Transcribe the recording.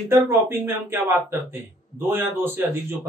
intercropping में हम क्या बात करते हैं, दो या दो से अधिक जो